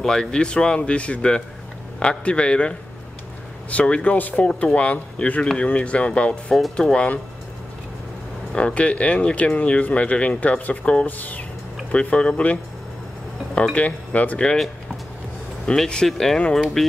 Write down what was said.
Like this one, this is the activator. So it goes 4 to 1. Usually you mix them about 4 to 1. Okay, and you can use measuring cups, of course, preferably. Okay, that's great. Mix it and we'll be